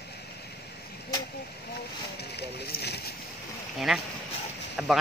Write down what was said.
Ayan na. Abangan.